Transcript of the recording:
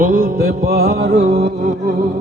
বলতে পারো।